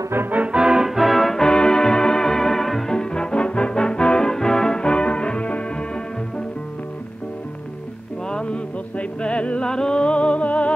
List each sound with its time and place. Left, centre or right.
0.3 s music: right
0.6 s music: centre
1.4 s music: centre
8.3 s music: left